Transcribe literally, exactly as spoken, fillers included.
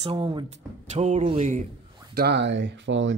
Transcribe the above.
Someone would totally die falling.